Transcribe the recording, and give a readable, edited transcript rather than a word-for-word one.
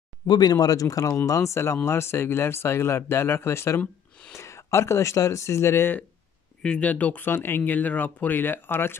Bu Benim Aracım kanalından selamlar, sevgiler, saygılar değerli arkadaşlarım. Arkadaşlar, sizlere %90 engelli raporu ile araç